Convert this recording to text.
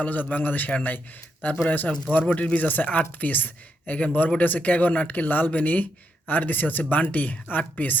ভালো জাত বাংলাদেশে আর নাই। তারপরে আছে বরবটির বীজ আছে 8 পিস। এখানে বরবটি আছে ক্যাগন, আটকে লাল বেনি, আর দিছি হচ্ছে বান্টি 8 পিস।